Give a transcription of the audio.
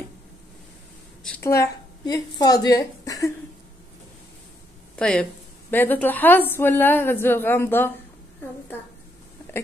شو طلع؟ يه فاضية. طيب بيضة الحظ ولا غزول غامضة؟ غامضة.